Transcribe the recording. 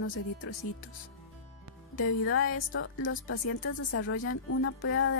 Los eritrocitos. Debido a esto, los pacientes desarrollan una prueba de